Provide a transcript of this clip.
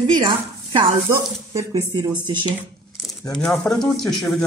Servirà caldo per questi rustici. Li andiamo a fare tutti e ci vediamo.